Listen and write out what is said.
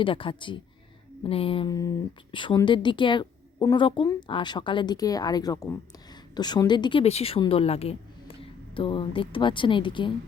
দেখাচ্ছি, মানে সন্ধ্যের দিকে অন্যরকম আর সকালের দিকে আরেক রকম। তো সন্ধ্যের দিকে বেশি সুন্দর লাগে। তো দেখতে পাচ্ছেন এইদিকে।